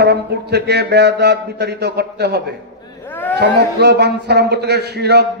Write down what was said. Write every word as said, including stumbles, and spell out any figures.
বাঞ্ছারামপুর থেকে বেদাত বিতাড়িত করতে হবে। সমগ্র বাঞ্ছারামপুর থেকে শিরক।